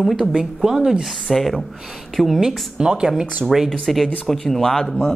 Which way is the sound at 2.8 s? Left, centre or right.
Centre.